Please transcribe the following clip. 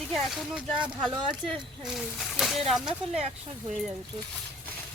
এদিকে এখনো যা ভালো আছে কেটে রান্না করলে একসঙ্গে হয়ে যাবে। তো।